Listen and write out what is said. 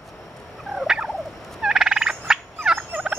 (no speech)